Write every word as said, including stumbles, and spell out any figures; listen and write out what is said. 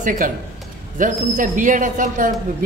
Second. जर तुमचं B Ed असेल तर.